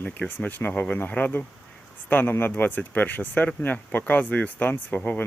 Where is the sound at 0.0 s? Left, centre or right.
Left.